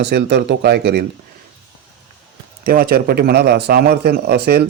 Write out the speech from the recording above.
नसेल तर तो काय करील? तेव्हा चरपटी म्हणाला, सामर्थ्य असेल.